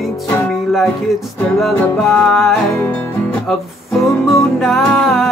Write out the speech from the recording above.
To me like it's the lullaby of a full moon night.